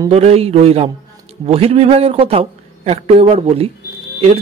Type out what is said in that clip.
বন্দরেই রইলাম। বহির্বিভাগের কথাও একটু এবার বলি। এর।